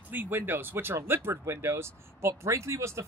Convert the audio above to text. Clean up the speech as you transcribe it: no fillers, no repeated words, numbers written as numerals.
Windows, which are Lippert windows, but Brinkley was the